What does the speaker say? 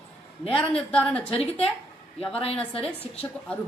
నేర నిర్ధారణ జరిగితే ఎవరైనా సరే శిక్షకు అర్హులు.